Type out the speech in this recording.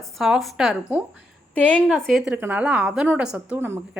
சாஃப்டாக இருக்கும். தேங்காய் சேர்த்துருக்கனால அதனோட சத்தும் நமக்கு.